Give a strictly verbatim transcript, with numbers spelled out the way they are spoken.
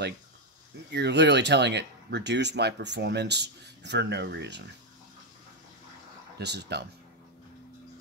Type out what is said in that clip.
Like, you're literally telling it, reduce my performance for no reason. This is dumb.